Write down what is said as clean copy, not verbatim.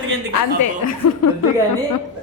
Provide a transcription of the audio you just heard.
అంతే. వద్దు కానీ.